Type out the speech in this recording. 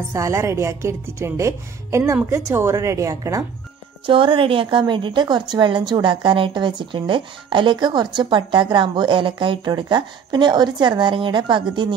മസാല റെഡിയാക്കി എടുത്തിട്ടുണ്ട്. ഇനി നമുക്ക് ചോറ് റെഡിയാക്കണം. ചോറ് റെഡിയാക്കാൻ വേണ്ടിയിട്ട് കുറച്ച് വെള്ളം ചൂടാക്കാനായിട്ട് വെച്ചിട്ടുണ്ട്. അതിലേക്ക് കുറച്ച് പട്ട, ഗ്രാമ്പു, ഏലക്കായ ഇട്ട് കൊടുക്കുക. പിന്നെ ഒരു ചെറുനാരങ്ങയുടെ പകുതി.